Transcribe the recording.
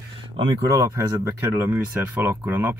Amikor alaphelyzetbe kerül a műszerfal, akkor a nap.